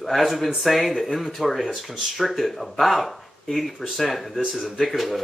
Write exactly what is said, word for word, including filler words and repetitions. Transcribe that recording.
As we've been saying, the inventory has constricted about eighty percent, and this is indicative of